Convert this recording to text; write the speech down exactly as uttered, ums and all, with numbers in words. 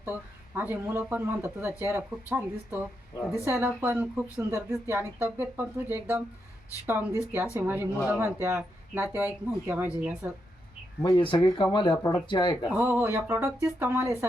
माझे मुलं पण म्हणतात, तुझा चेहरा खूप छान दिसतो, दिसायला पण खूप सुंदर दिसते आणि तब्येत पण तुझी एकदम स्ट्रॉंग दिसते, असे माझी मुलं म्हणत्या, नातेवाईक म्हणत्या माझे असं. मग हे सगळी कमाल या प्रॉडक्टची आहे का? हो हो या प्रॉडक्टचीच कमाल आहे.